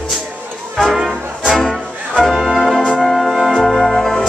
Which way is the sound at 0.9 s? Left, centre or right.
Centre.